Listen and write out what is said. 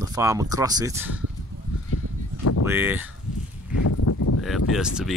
The farm across it, where there appears to be